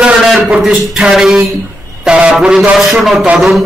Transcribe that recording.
ধরনের প্রতিষ্ঠানেই তারা পরিদর্শন ও তদন্ত।